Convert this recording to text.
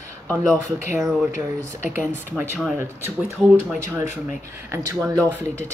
Unlawful care orders against my child, to withhold my child from me and to unlawfully detain.